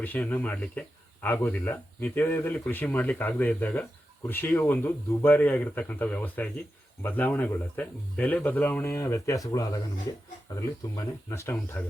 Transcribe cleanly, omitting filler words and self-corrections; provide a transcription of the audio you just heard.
ಕೃಷಿಯನ್ನು ಮಾಡಲಿಕ್ಕೆ ಆಗೋದಿಲ್ಲ. ಮಿತವ್ಯಯದಲ್ಲಿ ಕೃಷಿ ಮಾಡಲಿಕ್ಕೆ ಆಗದೇ ಇದ್ದಾಗ ಕೃಷಿಯು ಒಂದು ದುಬಾರಿಯಾಗಿರ್ತಕ್ಕಂಥ ವ್ಯವಸ್ಥೆಯಾಗಿ ಬದಲಾವಣೆಗೊಳ್ಳುತ್ತೆ. ಬೆಲೆ ಬದಲಾವಣೆಯ ವ್ಯತ್ಯಾಸಗಳು ಆದಾಗ ನಮಗೆ ಅದರಲ್ಲಿ ತುಂಬಾ ನಷ್ಟ ಉಂಟಾಗುತ್ತೆ.